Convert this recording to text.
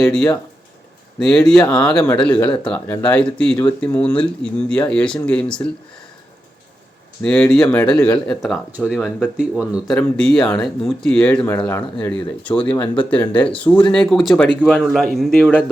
നേടിയ ആകെ മെഡലുകൾ എത്ര? 2023-ൽ ഇന്ത്യ ഏഷ്യൻ ഗെയിംസിൽ നേടിയ മെഡലുകൾ എത്ര? ചോദ്യം 51. ഉത്തരം ഡി ആണ്, 107 മെഡലാണ് നേടിയത്. ചോദ്യം 52. സൂര്യനെക്കുറിച്ച് പഠിക്കുവാനുള്ള ഇന്ത്യയുടെ